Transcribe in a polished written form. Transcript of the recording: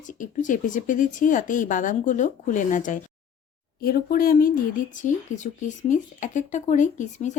একটু চেপে চেপে দিচ্ছি যাতে এই বাদামগুলো খুলে না যায়। এর উপরে আমি দিয়ে দিচ্ছি কিছু কিশমিশ, এক একটা করে কিশমিশ।